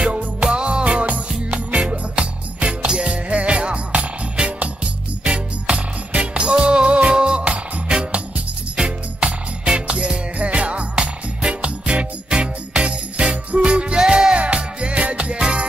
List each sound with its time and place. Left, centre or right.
0.0 s music: right
9.7 s music: right
14.0 s music: centre
14.3 s music: right